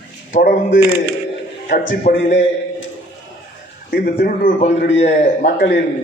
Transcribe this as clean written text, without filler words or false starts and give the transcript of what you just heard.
தொடர்ந்து கட்சி பணியிலே இந்த திருவொற்றியூர் பகுதியுடைய மக்களின்.